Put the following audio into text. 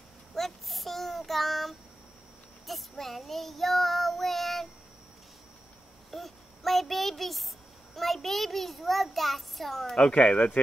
Let's sing this one is your land. My babies love that song. Okay, let's hear.